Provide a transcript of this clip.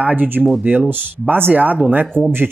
De modelos baseado, né, com o objetivo.